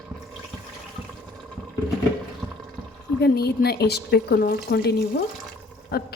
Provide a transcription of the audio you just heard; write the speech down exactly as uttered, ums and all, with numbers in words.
ಈಗ ನೀರನ್ನ ಎಷ್ಟು ಬೇಕೋ ನೋಡ್ಕೊಂಡು ನೀವು ಅಕ್ಕಿ.